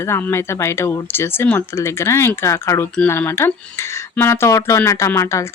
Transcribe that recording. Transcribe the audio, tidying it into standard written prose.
అమ్మ అయితే బయట ఊడ్చేసి మొత్తం దగ్గర ఇంకా కడుగుతుంది అనమాట. మన తోటలో ఉన్న టమాటాలు.